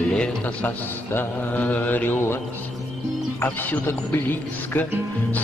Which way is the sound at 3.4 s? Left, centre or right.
Left.